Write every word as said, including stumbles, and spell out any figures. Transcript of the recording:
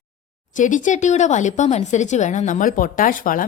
ചെടിച്ചട്ടിയുടെ വലിപ്പം അനുസരിച്ച് വേണം നമ്മൾ പൊട്ടാഷ് വളം.